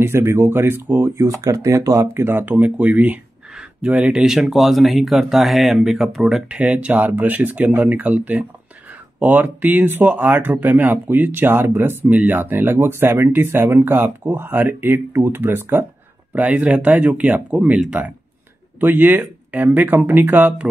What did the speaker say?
से भिगोकर इसको यूज़ करते हैं तो आपके दांतों में कोई भी जो इरिटेशन कॉज नहीं करता है। एम्बे का प्रोडक्ट है, 4 ब्रश इसके अंदर निकलते हैं और 308 रुपये में आपको ये 4 ब्रश मिल जाते हैं। लगभग 77 का आपको हर एक टूथब्रश का प्राइस रहता है जो कि आपको मिलता है। तो ये एम्बे कंपनी का।